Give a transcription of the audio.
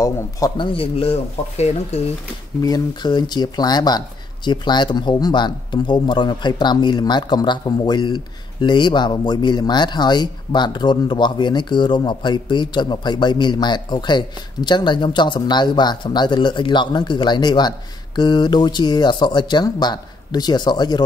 បំផុតហ្នឹងយើងលើបំផុតគេហ្នឹងគឺមានឃើញជាផ្លែបាទជាផ្លែទំហំបាទទំហំ125មីលីម៉ែត្រកម្រាស់6លីបាទ6មីលីម៉ែត្រហើយបាទរុនរបស់វានេះគឺរុន22.23មីលីម៉ែត្រ។ OK អញ្ចឹងដែលខ្ញុំចង់សំដៅបាទសំដៅទៅលើ X lock ហ្នឹងគឺកន្លែងនេះបាទគឺដូចជាអក្សរ X អញ្ចឹងបាទដូចជាអក្សរ X។